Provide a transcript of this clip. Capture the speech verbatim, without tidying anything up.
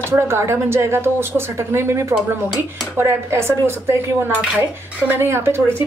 थोड़ा गाढ़ा बन जाएगा तो उसको सटकने में भी प्रॉब्लम होगी और ऐसा भी हो सकता है कि वो ना खाए। तो मैंने यहाँ पे थोड़ी सी।